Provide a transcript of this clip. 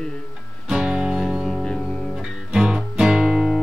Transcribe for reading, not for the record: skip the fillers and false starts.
(no speech)